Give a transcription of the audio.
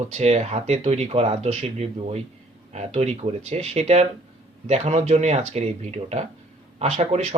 হচ্ছে হাতে তৈরি করা আদ্যশিল্পী বই তৈরি করেছে, সেটার দেখানোর জন্যই আজকের এই ভিডিওটা। আশা করি।